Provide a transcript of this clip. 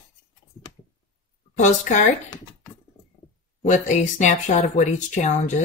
Postcard with a snapshot of what each challenge